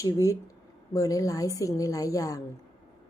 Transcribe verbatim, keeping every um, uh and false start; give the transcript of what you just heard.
ชีวิต เมื่อหลายๆ สิ่งหลายๆ อย่าง